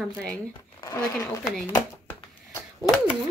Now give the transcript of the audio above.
Something. Or like an opening. Ooh.